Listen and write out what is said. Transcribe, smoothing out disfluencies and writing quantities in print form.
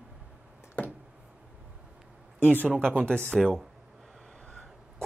Isso nunca aconteceu.